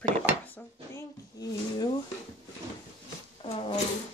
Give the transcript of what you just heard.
Pretty awesome. Thank you.